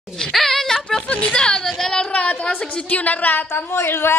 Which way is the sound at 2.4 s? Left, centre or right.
Left.